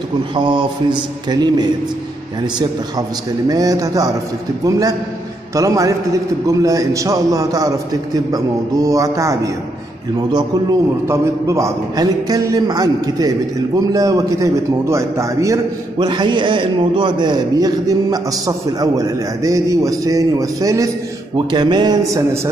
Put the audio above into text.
تكون حافظ كلمات، يعني سيادتك حافظ كلمات هتعرف تكتب جملة. طالما عرفت تكتب جملة إن شاء الله هتعرف تكتب موضوع تعبير. الموضوع كله مرتبط ببعضه. هنتكلم عن كتابة الجملة وكتابة موضوع التعبير، والحقيقة الموضوع ده بيخدم الصف الأول الإعدادي والثاني والثالث وكمان سنة.